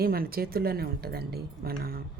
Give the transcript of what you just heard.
మన చేతుల్లోనే ఉంటుందండి. మన.